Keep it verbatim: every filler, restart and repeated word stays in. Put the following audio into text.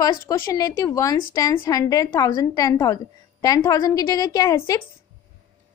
First question लेती हूँ, ones tens hundred thousand ten thousand. Ten thousand की जगह क्या है, सिक्स।